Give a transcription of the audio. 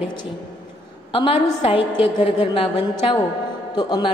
છે. અમારું સાહિત્ય ઘર ઘરમાં વંચાવો તો અમારું.